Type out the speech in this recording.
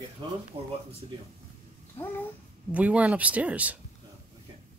Get home, or what was the deal? I don't know. We weren't upstairs. Oh, okay.